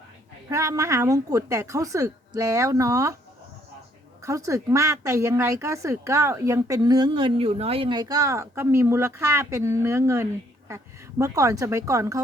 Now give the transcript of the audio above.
พระมหามงกุฎแต่เขาสึกแล้วเนาะ เขาสึกมากแต่ยังไงก็สึกก็ยังเป็นเนื้อเงินอยู่เนาะยังไงก็มีมูลค่าเป็นเนื้อเงินค่ะเมื่อก่อนสมัยก่อนเขา